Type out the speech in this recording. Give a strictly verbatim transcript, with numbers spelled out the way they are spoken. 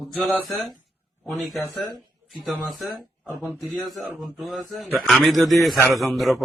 উজ্জ্বল আছে, অনিক আছে, প্রীতম আছে, অর্পণ থ্রি আছে, অর্পণ টু আছে। তো আমি যদি সারচন্দ্র।